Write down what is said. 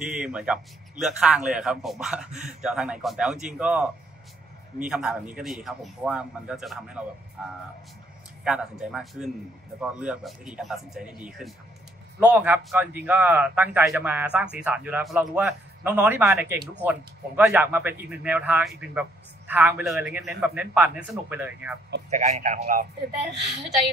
ที่เหมือนกับเลือกข้างเลยครับผมว่าจะเอาทางไหนก่อนแต่จริงๆก็ มีคำถามแบบนี้ก็ดีครับผมเพราะว่ามันก็จะทำให้เราแบบ กล้าตัดสินใจมากขึ้น แล้วก็เลือกแบบวิธีการตัดสินใจได้ดีขึ้นครับ โล่งครับก็จริงๆก็ตั้งใจจะมาสร้างสีสันอยู่แล้วเพราะเรารู้ว่าน้องๆที่มาเนี่ยเก่งทุกคน ผมก็อยากมาเป็นอีกหนึ่งแนวทางอีกหนึ่งแบบทางไปเลยอะไรเงี้ยเน้นแบบเน้นปั่นเน้นสนุกไปเลยอย่างเงี้ยครับ จากการแข่งขันของเรา ตื่นเต้นค่ะใจ